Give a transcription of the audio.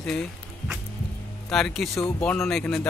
তার কিছু বর্ণনা এখানে।